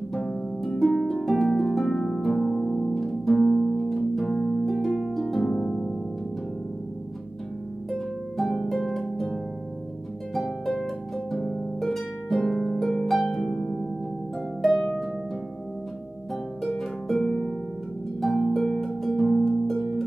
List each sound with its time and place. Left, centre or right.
0.1 s harp: centre
1.7 s harp: centre
2.4 s music: centre
8.4 s harp: centre
17.2 s harp: centre
18.2 s harp: centre